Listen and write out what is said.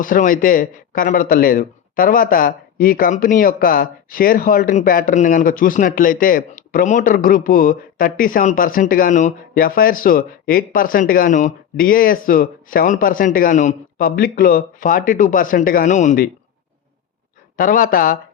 అవసరం అయితే కనబడతలేదు. తర్వాత ఈ కంపెనీ యొక్క share holding pattern కనుక చూసినట్లయితే ప్రమోటర్ గ్రూపు 37% గాను, ఎఫ్ఐఆర్స్ 8% గాను, డిఐఎస్ 7% గాను, పబ్లిక్లో 42% గాను ఉంది. తర్వాత.